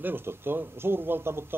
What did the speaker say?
Neuvostoliitto on suurvalta, mutta